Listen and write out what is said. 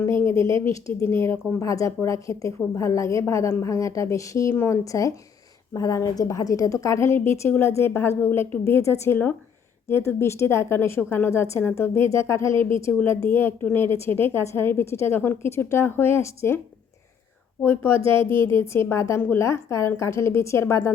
ভেঙে দিলে বৃষ্টির দিনে এরকম ভাজা পোড়া খেতে খুব ভালো লাগে। বাদাম ভাঙাটা বেশি মন চায়। বাদামের যে ভাজিটা, তো কাঁঠালের বিচিগুলো যে ভাজবো ওগুলো একটু ভেজা ছিল, যেহেতু বৃষ্টি তার কারণে শুকানো যাচ্ছে না। তো ভেজা কাঁঠালের বিচিগুলো দিয়ে একটু নেড়ে ছেড়ে কাঁঠালের বিচিটা যখন কিছুটা হয়ে আসছে ওই পর্যায়ে দিয়ে দিয়েছি বাদামগুলা, কারণ কাঁঠালের বিচি আর বাদাম।